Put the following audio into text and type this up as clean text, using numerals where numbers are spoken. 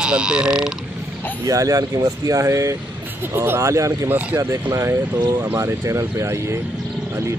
बनते हैं। ये आलियान की मस्तियाँ हैं और आलियान की मस्तियाँ देखना है तो हमारे चैनल पे आइए, अली।